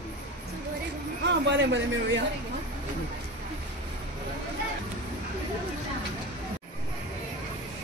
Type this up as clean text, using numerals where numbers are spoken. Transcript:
हां बरें बरें, मेळुया.